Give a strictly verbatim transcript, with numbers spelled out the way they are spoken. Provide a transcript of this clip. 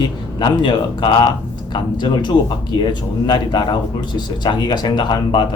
남녀가 감정을 주고받기에 좋은 날이다라고 볼 수 있어요. 자기가 생각하는 바들.